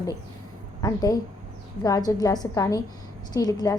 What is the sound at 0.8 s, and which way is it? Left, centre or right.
A woman's voice, centre.